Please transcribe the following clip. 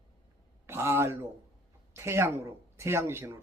바알로, 태양으로, 태양신으로.